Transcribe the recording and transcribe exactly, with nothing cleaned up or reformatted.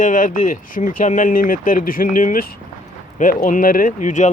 Verdiği şu mükemmel nimetleri düşündüğümüz ve onları Yüce.